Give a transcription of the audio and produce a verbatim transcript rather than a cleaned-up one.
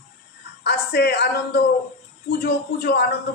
আসছে আনন্দ, পুজো পুজো আনন্দ।